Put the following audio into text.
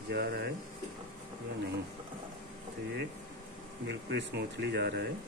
जा रहा है या नहीं। तो ये बिल्कुल स्मूथली जा रहा है।